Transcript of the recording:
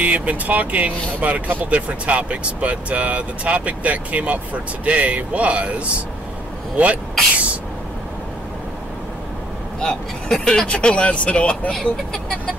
We've been talking about a couple different topics, but the topic that came up for today was what... Oh, intro lasted a while.